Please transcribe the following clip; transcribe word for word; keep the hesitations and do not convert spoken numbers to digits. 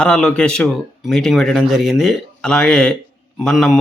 Nara Lokesh meeting పెట్టడం జరిగింది. అలాగే మొన్న.